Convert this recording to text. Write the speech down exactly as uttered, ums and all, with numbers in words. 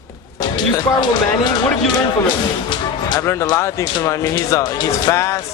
You spar with Manny. What have you learned from him? I've learned a lot of things from him. I mean, he's uh, he's fast.